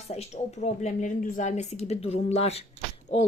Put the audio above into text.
İşte o problemlerin düzelmesi gibi durumlar.